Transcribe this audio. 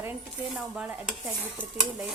ಕರೆಂಟ್ಗೆ ನಾವು ಭಾಳ ಅಡಿಕ್ಟ್ ಆಗಿಬಿಟ್ಟಿರ್ತೀವಿ. ಲೈಟ್.